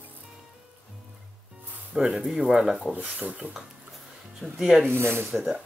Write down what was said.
Böyle bir yuvarlak oluşturduk. Şimdi diğer iğnemizde de